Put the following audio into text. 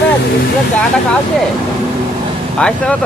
স্কুলের টাকাটা আসে, আসতে হবে তো।